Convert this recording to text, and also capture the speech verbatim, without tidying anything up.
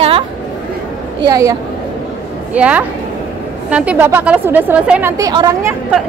Ya. Iya, iya. Ya. Nanti Bapak kalau sudah selesai nanti orangnya.